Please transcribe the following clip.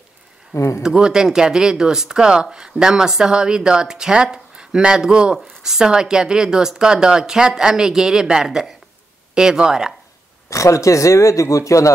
Digotin kevirê dostka, dema siha wî dadiket, me digot siha kevirê dostka daket em ê gêrê berdin. Êvara. Xelkê zêwê digot ya.